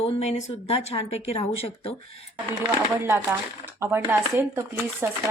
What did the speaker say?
2 महिनेसुद्धा छानपैकी राहू शकतो. व्हिडिओ आवडला का? आवडला असेल तर प्लीज सबस्क्राईब.